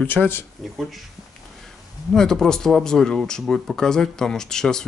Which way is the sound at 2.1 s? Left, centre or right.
Centre.